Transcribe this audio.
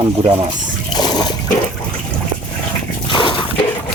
গুড়া মাছ।